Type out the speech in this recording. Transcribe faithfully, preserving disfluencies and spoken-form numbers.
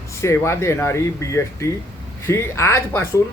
सेवा देणारी बी S T ही आजपासून.